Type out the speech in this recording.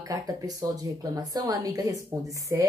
Carta pessoal de reclamação, a amiga responde: